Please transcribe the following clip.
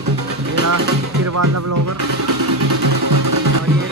ये रहा किरवाला ब्लॉगर और ये।